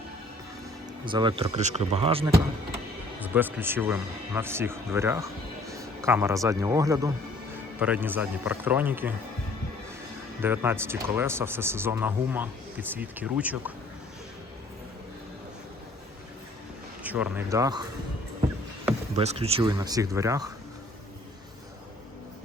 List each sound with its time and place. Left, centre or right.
1.0 s a man's voice: centre
10.4 s a man's voice: centre
17.0 s speech: centre
19.1 s speech: right